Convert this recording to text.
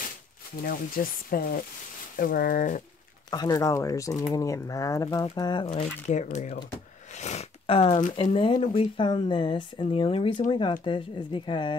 You know, we just spent over $100 and you're gonna get mad about that? Like, get real. And then we found this, and the only reason we got this is because